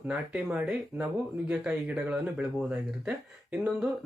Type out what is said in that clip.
ನಾಟಿ ಮಾಡಿ ನಾವು ನುಗ್ಗೆಕಾಯಿ ಗಿಡಗಳನ್ನು ಬೆಳಿಬಹುದಾಗಿರುತ್ತೆ. ಇನ್ನೊಂದು.